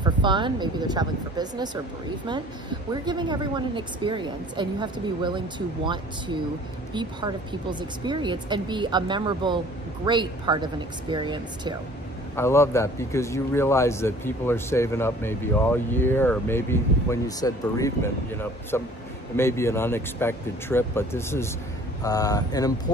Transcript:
For fun, maybe they're traveling for business or bereavement. We're giving everyone an experience, and you have to be willing to want to be part of people's experience and be a memorable, great part of an experience too. I love that, because you realize that people are saving up maybe all year, or maybe when you said bereavement, you know, it may be an unexpected trip, but this is an important